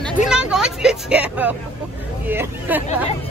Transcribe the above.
We're not going to jail. Yeah.